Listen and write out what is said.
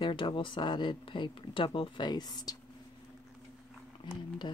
They're double-sided paper, double-faced. And